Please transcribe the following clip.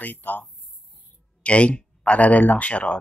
Rito. Okay? Parallel lang siya roon.